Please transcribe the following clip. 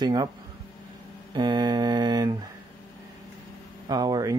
Thing up, and our